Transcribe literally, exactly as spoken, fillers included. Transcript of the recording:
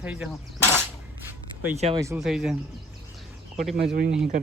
થઈ જાઓ, પૈસા વસૂલ થઈ જાય, ખોટી મજૂરી નહીં કરવી.